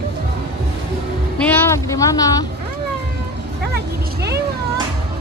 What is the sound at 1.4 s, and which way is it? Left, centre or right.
Music, centre.